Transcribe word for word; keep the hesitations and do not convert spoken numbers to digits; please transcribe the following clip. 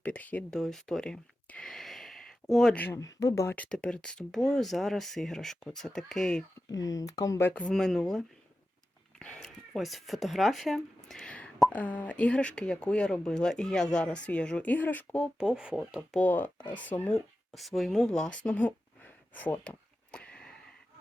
Підхід до історії. Отже, ви бачите перед собою зараз іграшку. Це такий камбек в минуле. Ось фотографія е, іграшки, яку я робила. І я зараз в'яжу іграшку по фото, по своєму, своєму власному фото.